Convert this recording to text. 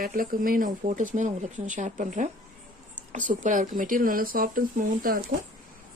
கேட்லாக்குமே நான் ஃபோட்டோஸுமே நான் உங்களுக்கு ஷேர் பண்ணுறேன். சூப்பராக இருக்கும். மெட்டீரியல் நல்லா சாஃப்ட் அண்ட் ஸ்மூத்தாக இருக்கும்.